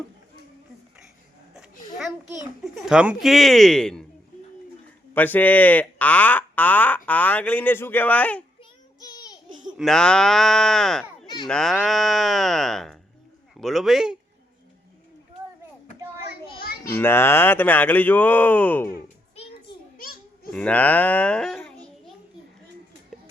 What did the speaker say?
થમકીન. પછી આ આંગળીને શું કહેવાય? ના ના, બોલો ભાઈ. ના, તમે આંગળી જુઓ. ના.